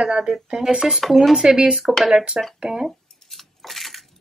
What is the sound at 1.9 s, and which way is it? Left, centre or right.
Speech, centre.